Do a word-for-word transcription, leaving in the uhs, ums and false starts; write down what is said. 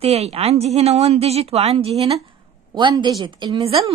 بتاعي عندي هنا واحد digit وعندي هنا واحد digit. الميزان.